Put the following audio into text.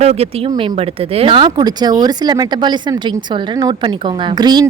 ஆரோக்கியத்தையும் மேம்படுத்துது. நான் குடிச்ச ஒரு சில மெட்டபாலிசம் ட்ரிங்க்ஸ் சொல்றேன், நோட் பண்ணிக்கோங்க. கிரீன்.